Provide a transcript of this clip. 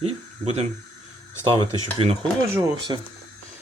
І будемо ставити, щоб він охолоджувався.